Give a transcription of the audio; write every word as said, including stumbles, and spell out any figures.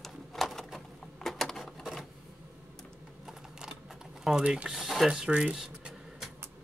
All the accessories.